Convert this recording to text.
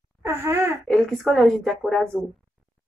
Aham. Ele que escolheu, gente, a cor azul.